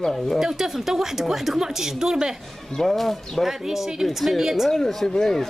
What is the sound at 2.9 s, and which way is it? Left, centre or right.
Speech, centre.